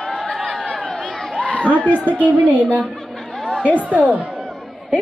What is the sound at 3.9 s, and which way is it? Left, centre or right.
Speech, right.